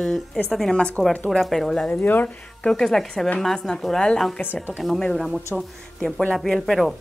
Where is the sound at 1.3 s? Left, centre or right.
Centre.